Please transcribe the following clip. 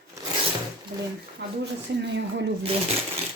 Блін, а дуже сильно його люблю.